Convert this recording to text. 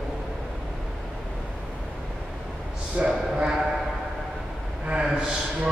Step back and stride.